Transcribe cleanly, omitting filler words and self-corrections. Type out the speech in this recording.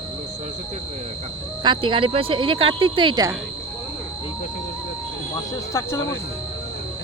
সরস্বতীর। কার্তিক। আর এই পাশে এই যে কার্তিক তো এইটা। এই পাশে বসবে। বাঁশের স্ট্রাকচারে বসবে।